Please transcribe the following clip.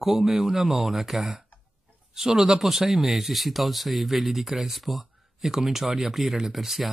Come una monaca. Solo dopo 6 mesi si tolse i veli di crespo e cominciò a riaprire le persiane.